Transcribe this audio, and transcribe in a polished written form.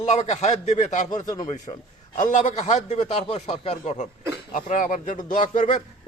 আল্লাহ আমাকে হায়াত দেবে, তারপরে তো নমিনেশন। আল্লাহ আমাকে হায়াত দেবে, তারপর সরকার গঠন। আপনারা আমার জন্য দোয়া করবেন।